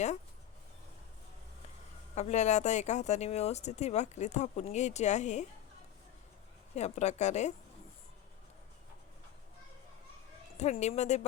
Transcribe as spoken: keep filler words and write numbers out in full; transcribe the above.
आपल्याला आता एका हाताने व्यवस्थित ही भाकरी थापून घ्यायची आहे. या प्रकारे थंडीमध्ये.